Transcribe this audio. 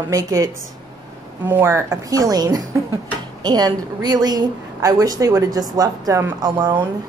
Make it more appealing. And really, I wish they would have just left them alone.